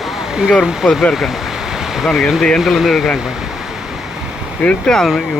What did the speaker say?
இங்கே ஒரு 30 பேர் இருக்காங்க. பாருங்க, எந்த எண்டுலேருந்து இருக்கிறாங்க பாருங்க. இழுத்து அது.